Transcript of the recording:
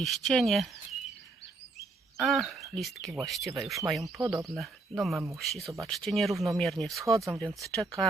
Liścienie, a listki właściwe już mają podobne do mamusi. Zobaczcie, nierównomiernie wschodzą, więc czekamy.